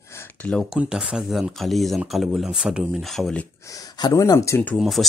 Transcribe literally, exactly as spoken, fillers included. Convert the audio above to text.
Tɩ law kunta faddan qalizan qalbu lanfadu min hawlik. Had Wẽnnaam tẽn-tʋʋma fo.